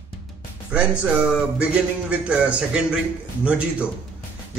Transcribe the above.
Friends, beginning with second drink, Nojito.